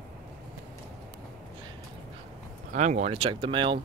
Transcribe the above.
I'm going to check the mail.